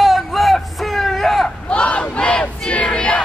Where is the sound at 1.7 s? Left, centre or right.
Left.